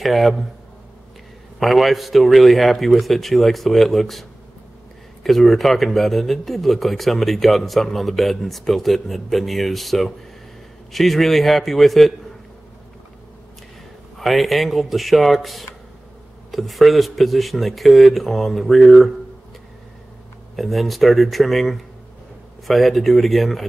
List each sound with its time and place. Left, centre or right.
0.0 s speech: centre
1.6 s speech: centre
14.1 s speech: centre
20.5 s speech: centre